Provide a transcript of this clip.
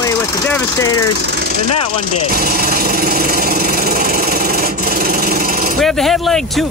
With the Devastators than that one did. We have the Headlang 2